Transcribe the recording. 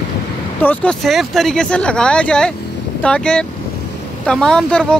तो उसको सेफ़ तरीके से लगाया जाए ताकि तमाम तर वो।